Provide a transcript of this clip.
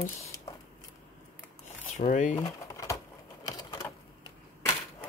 3.